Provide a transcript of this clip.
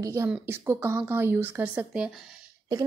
कि हम इसको कहाँ कहाँ यूज़ कर सकते हैं। लेकिन।